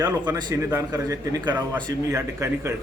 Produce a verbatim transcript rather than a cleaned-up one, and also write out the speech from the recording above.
ज्या लोकांना शेणी दान करायचे आहेत त्यांनी करावं अशी मी या ठिकाणी कळ.